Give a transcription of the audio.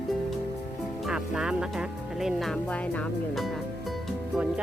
อาบน้ำนะคะ เล่นน้ำว่ายน้ำอยู่นะคะ ฝนก็